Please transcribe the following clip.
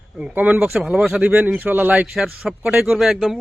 Comment বক্সে ভালোবাসা দিবেন ইনশাল্লাহ, লাইক শেয়ার সবকটাই করবে একদম।